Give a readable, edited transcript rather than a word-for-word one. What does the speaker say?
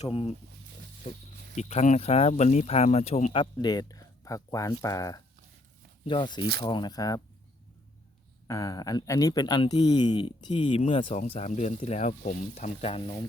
ชม อีกครั้งนะครับ วันนี้พามาชมอัปเดตผักหวานป่า ยอดสีทองนะครับ อันนี้เป็นอันที่เมื่อ2-3 เดือนที่แล้วผมทำการโน้ม